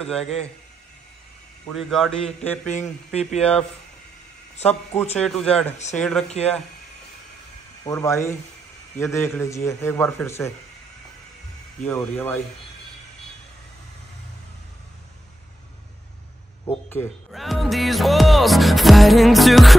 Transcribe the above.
हो जाएंगे। पूरी गाड़ी टेपिंग, PPF सब कुछ A to Z shade रखी है। और भाई ये देख लीजिए एक बार फिर से, ये हो रही है भाई। Okay.